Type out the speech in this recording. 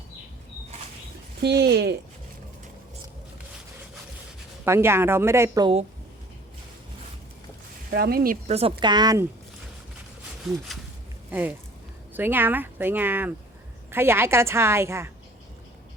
ที่ บางอย่างเราไม่ได้ปลูก เราไม่มีประสบการณ์ เออ สวยงามไหมสวยงาม ขยายกระชายค่ะ